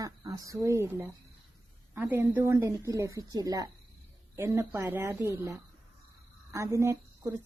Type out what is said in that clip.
അസൂയയില്ല. അതെന്തുകൊണ്ട് എനിക്ക് ലഭിച്ചില്ല എന്ന് പരാതിയില്ല. അതിനെക്കുറിച്ച്.